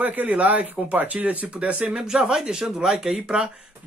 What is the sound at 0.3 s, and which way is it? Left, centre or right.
Speech, right.